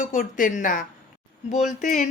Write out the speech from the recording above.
করতেন না, বলতেন।